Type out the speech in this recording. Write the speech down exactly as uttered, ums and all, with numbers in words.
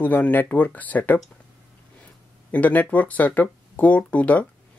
To the network setup. In the network setup, go to the